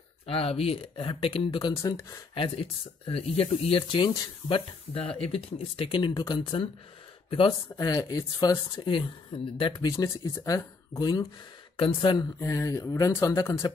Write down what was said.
We have taken into concern as it's year to year change, but the everything is taken into concern because it's first that business is a going concern, runs on the concept.